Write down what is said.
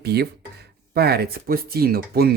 Перець постійно помішуємо.